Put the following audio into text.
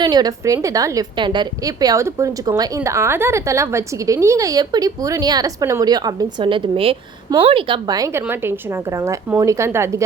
பூரணியோட friend தான் left hander. எப்பயாவது புரிஞ்சுக்கோங்க, இந்த ஆதாரத்தெல்லாம் வச்சுக்கிட்டு நீங்கள் எப்படி பூரணியை அரெஸ்ட் பண்ண முடியும் அப்படின்னு சொன்னதுமே மோனிகா பயங்கரமாக டென்ஷன் ஆகுறாங்க. மோனிகா அந்த அதிகாரி.